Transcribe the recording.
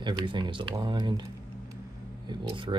Everything is aligned. It will thread.